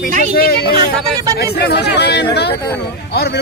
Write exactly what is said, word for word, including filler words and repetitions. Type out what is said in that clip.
और।